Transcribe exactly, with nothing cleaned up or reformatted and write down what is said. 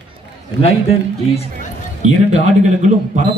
Raider is இரண்டு ஆடுகளங்களும் பரப.